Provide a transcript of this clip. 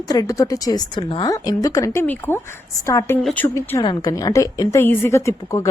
Thread తోటి చేస్తున్నా, ఎందుకంటే మీకు స్టార్టింగ్లో చూపించడానికని, అంటే ఎంత ఈజీగా తిప్పుకోగల.